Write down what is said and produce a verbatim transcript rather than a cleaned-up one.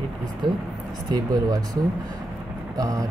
It is the stable one. So uh,